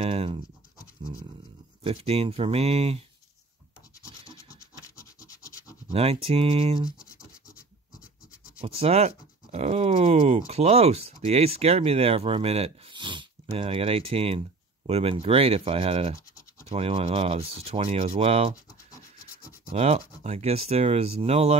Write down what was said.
And 15 for me. 19. What's that? Oh, close. The 8 scared me there for a minute. Yeah, I got 18. Would have been great if I had a 21. Oh, this is 20 as well. Well, I guess there is no luck.